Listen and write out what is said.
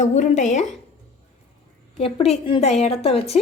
உருண்டையை எப்படி இந்த இடத்த வச்சு.